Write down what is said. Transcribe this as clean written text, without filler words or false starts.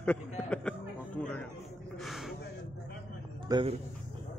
तू रह।